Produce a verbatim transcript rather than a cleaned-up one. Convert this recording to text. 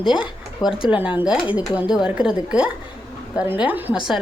வந்து வறுத்துல நாங்கள் இதுக்கு வந்து வறுக்கிறதுக்கு பாருங்கள் மசாலா.